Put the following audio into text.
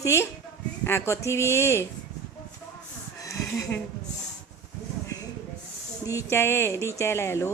สิ กดทีวี ดีใจ ดีใจแหละลูก